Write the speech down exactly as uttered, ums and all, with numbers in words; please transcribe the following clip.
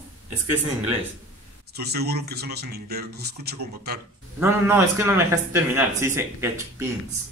Es que es en inglés. Estoy seguro que eso no es en inglés, no se escucha como tal. No, no, no, es que no me dejaste terminar. Se dice gachupines.